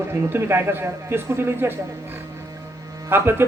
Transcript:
नाही. मग तुम्ही काय करशाल? ते स्कूटीला जाशाल. आपलं ते.